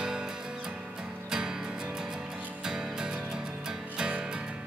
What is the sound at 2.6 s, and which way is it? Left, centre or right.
Music, centre.